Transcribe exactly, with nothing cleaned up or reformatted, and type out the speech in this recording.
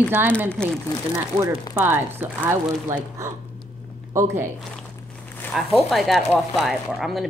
Diamond paintings, and I ordered five, so I was like, okay, I hope I got all five, or I'm gonna